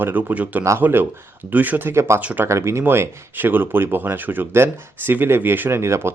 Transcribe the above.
উপযুক্ত না হলেও 200 থেকে 500 টাকার বিনিময়ে সেগুলো পরিবহনের সুযোগ দেন সিভিল এভিয়েশনের নিরাপত্তা।